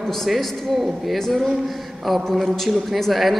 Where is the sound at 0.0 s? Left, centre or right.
Centre.